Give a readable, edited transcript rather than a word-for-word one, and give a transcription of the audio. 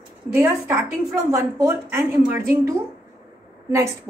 They are starting from one pole and emerging to next pole.